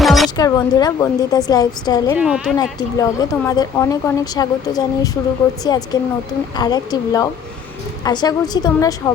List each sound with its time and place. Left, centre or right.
0.0 s a sound: centre
0.3 s speech: centre
2.1 s speech: centre
2.6 s speech: centre